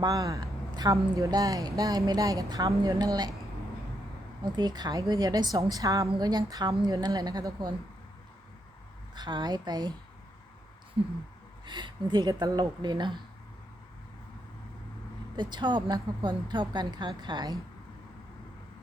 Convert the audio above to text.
บ้าทำอยู่ได้ได้ไม่ได้ก็ทำอยู่นั่นแหละ บางทีขายก๋วยเตี๋ยวได้สองชามก็ยังทำอยู่นั่นแหละนะคะทุกคน ขายไป บางทีก็ตลกดีเนาะ แต่ชอบนะทุกคนชอบการค้าขาย